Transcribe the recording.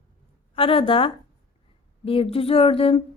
Arada bir düz ördüm.